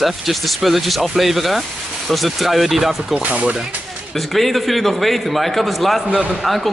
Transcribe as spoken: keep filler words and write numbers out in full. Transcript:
Eventjes de spulletjes afleveren. Dat is de truien die daar verkocht gaan worden. Dus ik weet niet of jullie het nog weten, maar ik had dus laatst inderdaad een aankondiging.